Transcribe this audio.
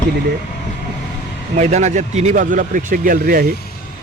केलेली आहे. मैदानाच्या तिन्ही बाजूला प्रेक्षक गॅलरी आहे.